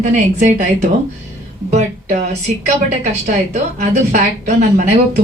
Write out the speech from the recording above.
ಅಂತಾನೆ ಎಕ್ಸೈಟ್ ಆಯಿತು. ಬಟ್ ಸಿಕ್ಕಾಪಟ್ಟೆ ಕಷ್ಟ ಆಯಿತು, ಅದು ಫ್ಯಾಕ್ಟು. ನಾನು ಮನೆಗೆ ಹೋಗಿ.